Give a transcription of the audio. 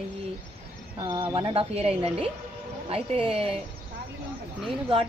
అయ్యి 1.5 ఇయర్ అయిందండి. అయితే నేను గార్డెన్.